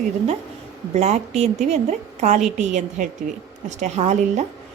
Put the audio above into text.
ಇದನ್ನು black tea ಅಂತೀವಿ, ಅಂದರೆ ಖಾಲಿ ಟೀ ಅಂತ ಹೇಳ್ತೀವಿ ಅಷ್ಟೇ, ಹಾಲಿಲ್ಲ.